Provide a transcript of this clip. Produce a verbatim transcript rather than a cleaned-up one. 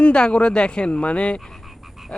চিন্তা করে দেখেন, মানে।